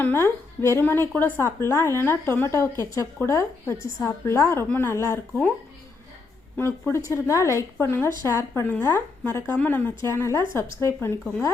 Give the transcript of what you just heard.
நம்ம வெறுமனே கூட சாப்பிட்லாம், இல்லைன்னா டொமேட்டோ கெச்சப் கூட வச்சு சாப்பிட்லாம். ரொம்ப நல்லாயிருக்கும். உங்களுக்கு பிடிச்சிருந்தா லைக் பண்ணுங்கள், ஷேர் பண்ணுங்கள். மறக்காமல் நம்ம சேனலை சப்ஸ்கிரைப் பண்ணிக்கோங்க.